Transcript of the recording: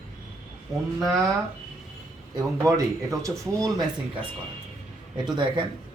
ওন্না এবং বডি এটা হচ্ছে ফুল ম্যাচিং কাজ করা। একটু দেখেন।